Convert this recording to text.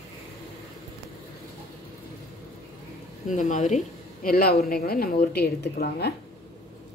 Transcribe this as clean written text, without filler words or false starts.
இந்த மாதிரி எல்லா உருண்டைகளையும் நம்ம உருட்டி எடுத்துக்கலாங்க.